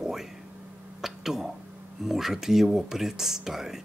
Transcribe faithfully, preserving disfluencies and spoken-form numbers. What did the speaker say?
Кто может его представить?